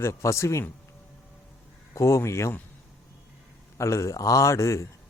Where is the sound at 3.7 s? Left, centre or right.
Left.